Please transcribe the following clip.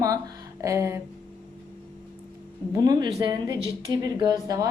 Ama bunun üzerinde ciddi bir gözde var.